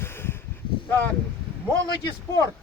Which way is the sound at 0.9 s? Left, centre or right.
Left.